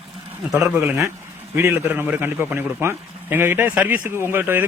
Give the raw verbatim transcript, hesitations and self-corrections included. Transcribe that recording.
தொடர்பு கொள்ளுங்க. வீடியோவில் தர நம்பருக்கு கண்டிப்பாக பண்ணி கொடுப்போம். எங்ககிட்ட சர்வீஸுக்கு உங்கள்கிட்ட எது.